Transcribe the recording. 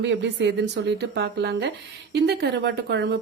எப்படி செய்யுதுன்னு சொல்லிட்டு பார்க்கலாங்க. இந்த கருவாட்டு குழம்பு.